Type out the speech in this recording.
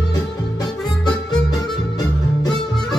(no speech)